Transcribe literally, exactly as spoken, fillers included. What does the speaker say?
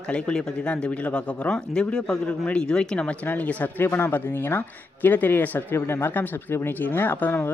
களைக்கொல்லியை பற்றி தான் இந்த வீடியோவில் பார்க்க போகிறோம். இந்த வீடியோ பார்க்குறதுக்கு முன்னாடி இது வரைக்கும் நம்ம சேனல் நீங்கள் சப்ஸ்கிரைப் பண்ணாமல் பார்த்துருந்தீங்கன்னா கீழே தெரிய சப்ஸ்கிரைப் பண்ணி மறக்காமல் சப்ஸ்கிரைப் பண்ணி வச்சுக்கோங்க. அப்போ தான் நம்ம.